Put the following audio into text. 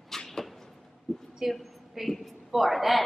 2, 3, 4. Then.